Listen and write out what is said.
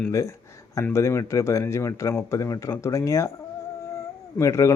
ഉണ്ട്. 50 metre, 15 metre, 30 metre തുടങ്ങിയ മീറ്ററുകൾ.